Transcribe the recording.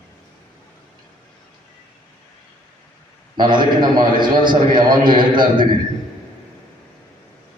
ನಾನು ಅದಕ್ಕೆ ನಮ್ಮ ರಿಜ್ವಾನ್ ಸರ್ಗೆ ಯಾವಾಗಲೂ ಹೇಳ್ತಾ ಇರ್ತೀನಿ.